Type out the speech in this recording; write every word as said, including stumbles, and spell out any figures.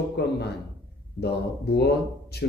조금만 너 무어.